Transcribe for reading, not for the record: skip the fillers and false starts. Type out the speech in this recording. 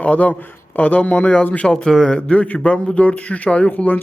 Adam bana yazmış altına. Diyor ki ben bu 433A'yı kullanacağım.